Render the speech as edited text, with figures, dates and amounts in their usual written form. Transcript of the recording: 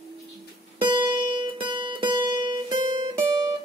(no speech)